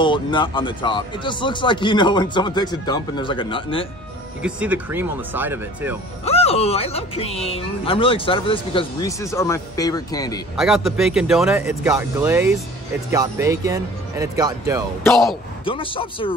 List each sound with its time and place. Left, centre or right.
0.0 s speech: centre
4.4 s speech: centre
6.2 s speech: centre
10.5 s speech: centre
15.0 s speech: centre
15.6 s speech: centre